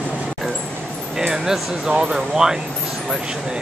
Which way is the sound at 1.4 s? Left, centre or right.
Centre.